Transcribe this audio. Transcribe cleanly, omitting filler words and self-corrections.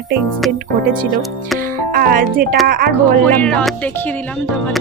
একটা ইনসিডেন্ট ঘটেছিল, যেটা আর বললাম না। রথ দেখিয়ে দিলাম তোমাদের।